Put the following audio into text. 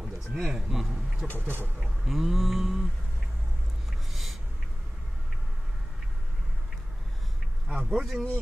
ですね。まあ、ちょこちょこと。あ、5時に。